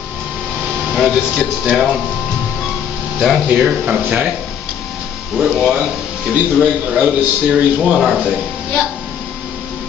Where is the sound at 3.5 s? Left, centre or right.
Centre.